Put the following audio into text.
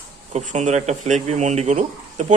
খুব সুন্দর একটা ফ্লেকভি মন্ডি গরু। তো।